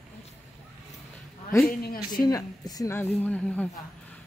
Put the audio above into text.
Ay, sinabi mu na naman.